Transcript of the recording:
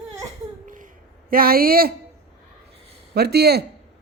ये आई ये, वरती ये.